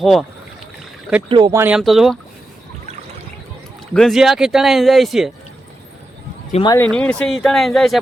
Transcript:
હો, કેટલું પાણી આમ તો જુઓ, ગંજી આખી તણાઈ જાય છે. જે માલી નીણ છે એ તણાઈ જાય છે.